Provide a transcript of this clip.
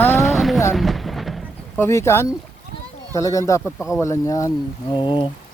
Ah, ano yan? Pawikan? Talagang dapat pakawalan yan. Oo.